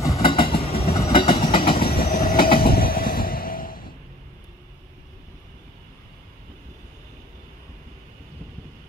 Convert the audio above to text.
(no speech)